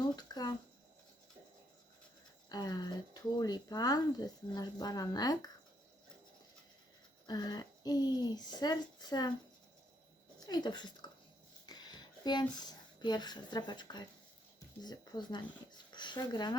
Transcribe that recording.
Nutka, tulipan, to jest ten nasz baranek, i serce, i to wszystko. Więc pierwsza zdrapeczka z Poznania jest przegrana.